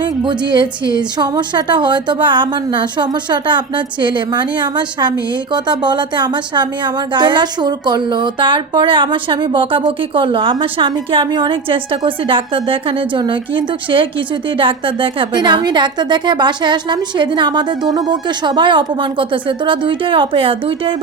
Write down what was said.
বুঝিয়েছি, সমস্যাটা হয়তো বা আমার না, সমস্যাটা আপনার ছেলে, মানে আমার স্বামী। এই কথা বলাতে আমার স্বামী আমার গায়ে তোলা শুরু করলো। তারপরে আমার স্বামী বকাবকি করলো। আমার স্বামীকে আমি অনেক চেষ্টা করছি ডাক্তার দেখানোর জন্য, কিন্তু সে কিছুতেই ডাক্তার দেখাবে না। আমি ডাক্তার দেখায় বাসায় আসলাম, সেদিন আমাদের দোনো বউকে সবাই অপমান করতেছে, তোরা দুইটাই অপয়া, দুইটাই।